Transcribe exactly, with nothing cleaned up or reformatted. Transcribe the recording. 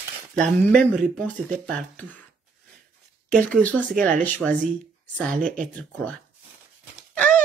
La même réponse était partout. Quel que soit ce qu'elle allait choisir, ça allait être croix.